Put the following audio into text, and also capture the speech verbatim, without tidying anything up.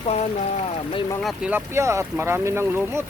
Pa na may mga tilapia at marami ng lumot.